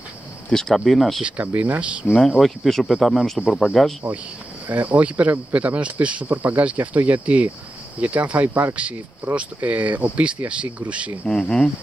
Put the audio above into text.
Της καμπίνας. Της καμπίνας. Ναι, όχι πίσω πεταμένο στο πορπαγκάζ. Όχι. Όχι πεταμένο πίσω στο πορπαγκάζ, και αυτό γιατί αν θα υπάρξει οπίσθια σύγκρουση.